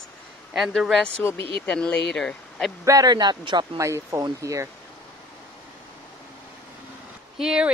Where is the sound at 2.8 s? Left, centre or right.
Right.